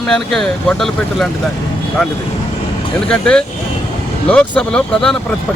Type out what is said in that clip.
ప్రజాస్వామ్యానికే గొడ్డలు పెట్టు లాంటిది. ఎందుకంటే లోక్సభలో ప్రధాన ప్రతిపక్ష.